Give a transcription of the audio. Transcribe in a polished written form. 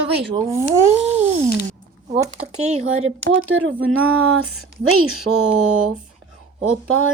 Вийшло. От такий Гаррі Поттер в нас вийшов. Опа.